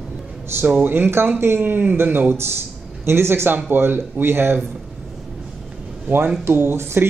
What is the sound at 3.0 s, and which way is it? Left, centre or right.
A man's voice, right.